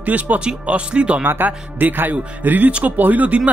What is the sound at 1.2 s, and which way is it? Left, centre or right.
Speech, right.